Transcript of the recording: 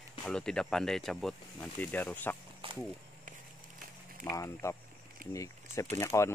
Kalau tidak pandai cabut, nanti dia rusak. Tuh, mantap. Ini saya punya kawan.